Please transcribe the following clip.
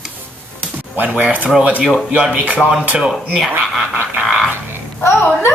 When we're through with you, you'll be cloned too. Oh, no!